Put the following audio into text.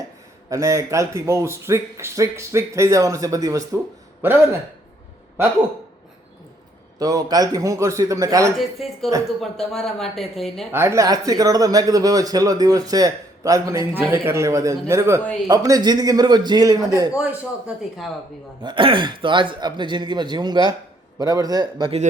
અને કાલથી બહુ strict strict strict થઈ જવાનું છે બધી વસ્તુ, બરાબર ને બાપુ? તો કાલથી હું કરશું એ તમને કાલે. આજથી જ કરું હતું, પણ તમારા માટે થઈને. હા, એટલે આજથી કરવાનું તો મેં કીધું ભાઈ, હવે છેલ્લો દિવસ છે તો આજ મને એન્જોય કરી લેવા દે. मेरे को अपनी जिंदगी मेरे को जी लेने दे. કોઈ શોખ નથી ખાવા પીવાનો. તો આજ अपनी જિંદગીમાં જીવુંગા, બરાબર છે? બાકી જે.